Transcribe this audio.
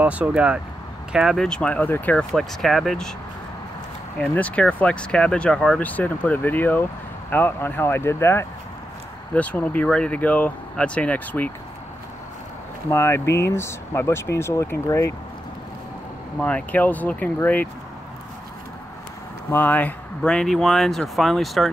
Also got cabbage, my other Caraflex cabbage. And this Caraflex cabbage I harvested and put a video out on how I did that. This one will be ready to go, I'd say next week. My beans, my bush beans are looking great. My kale's looking great. My brandywines are finally starting